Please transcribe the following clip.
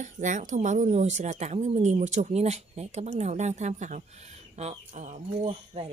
Giá cũng thông báo luôn rồi, sẽ là 80.000 một chục như này. Đấy, các bác nào đang tham khảo đó, mua về.